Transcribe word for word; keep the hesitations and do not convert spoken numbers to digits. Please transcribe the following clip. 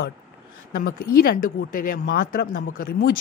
നമുക്ക് ഈ രണ്ട് കൂട്ടരെ മാത്രം നമുക്ക് റിമൂവ്.